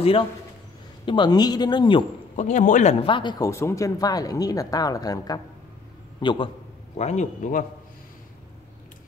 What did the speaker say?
Gì đâu. Nhưng mà nghĩ đến nó nhục, có nghĩa mỗi lần vác cái khẩu súng trên vai lại nghĩ là tao là thằng ăn cắp. Nhục không? Quá nhục đúng không?